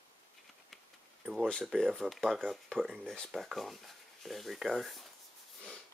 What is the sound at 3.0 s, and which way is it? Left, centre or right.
Speech, centre.